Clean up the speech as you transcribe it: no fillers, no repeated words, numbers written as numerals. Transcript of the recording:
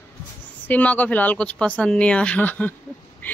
सीमा को फिलहाल कुछ पसंद नहीं आ रहा।